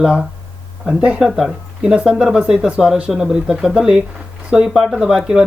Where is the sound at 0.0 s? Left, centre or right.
Centre.